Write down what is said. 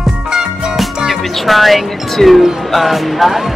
I've been trying to